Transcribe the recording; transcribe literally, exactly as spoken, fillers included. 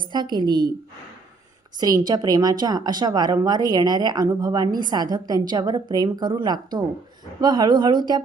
केली. श्रींच्या प्रेमाच्या अशा वारंवार येणाऱ्या अनुभवांनी साधक त्यांच्यावर प्रेम करू लागतो व हळूहळू त्या.